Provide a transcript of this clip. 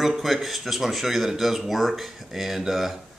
Real quick, just want to show you that it does work, and